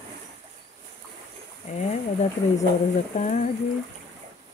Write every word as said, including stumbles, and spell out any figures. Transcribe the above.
É, vai dar três horas da tarde.